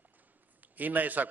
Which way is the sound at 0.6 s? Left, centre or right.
Right.